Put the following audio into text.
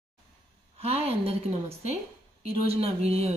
Hi అందరికీ నమస్తే. ఈరోజు నా వీడియో